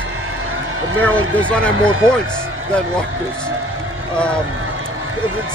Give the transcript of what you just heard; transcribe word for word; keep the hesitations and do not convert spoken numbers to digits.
But Maryland does not have more points than Rutgers. Um,